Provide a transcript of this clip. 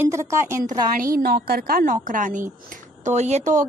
इंद्र का इंद्राणी, नौकर का नौकरानी। तो ये तो हो।